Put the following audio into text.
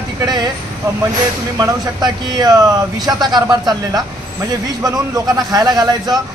तिकडे म्हणजे तुम्ही म्हणू शकता की विषाचा कारभार चाललेला, म्हणजे विष बनवून लोकांना खायला घालायचं.